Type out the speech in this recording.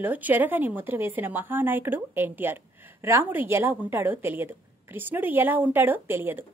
చెరగని ముద్ర వేసిన మహానాయకుడు ఎన్టీఆర్. రాముడు ఎలా ఉంటాడో తెలియదు, కృష్ణుడు ఎలా ఉంటాడో తెలియదు.